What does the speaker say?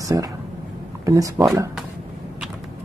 يصير بالنسبة له.